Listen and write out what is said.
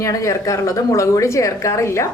ചേർക്കാറുള്ളത്, മുളക് പൊടി ചേർക്കാറില്ല.